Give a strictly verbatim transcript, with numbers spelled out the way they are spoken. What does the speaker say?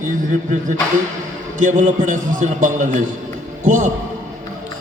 Is representing Cable Operator Association of Bangladesh. Coop.